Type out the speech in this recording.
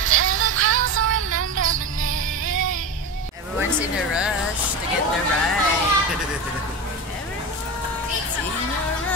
And the crowds don't remember my name. Everyone's in a rush to get the ride. Everyone's in a